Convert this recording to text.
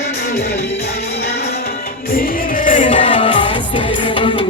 నీవే నా ఆశ్రయము.